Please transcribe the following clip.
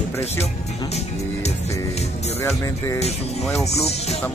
Precio. Y realmente es un nuevo club que estamos.